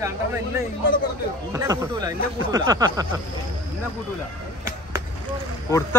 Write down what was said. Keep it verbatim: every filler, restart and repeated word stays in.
കൊടുത്ത.